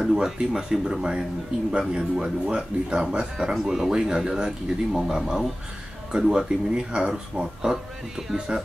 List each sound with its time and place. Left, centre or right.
0.0 s speech: centre
7.7 s speech: centre